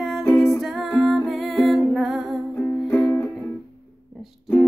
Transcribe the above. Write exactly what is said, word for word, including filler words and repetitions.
At least I'm in love. And